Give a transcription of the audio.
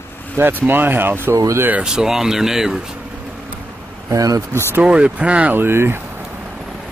That's my house over there, so I'm their neighbors. And if the story apparently